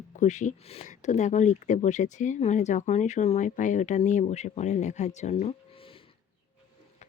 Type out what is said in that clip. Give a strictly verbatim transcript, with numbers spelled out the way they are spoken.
খুশি। তো দেখো লিখতে বসেছে, মানে যখনই সময় পায় ওটা নিয়ে বসে পড়ে লেখার জন্য।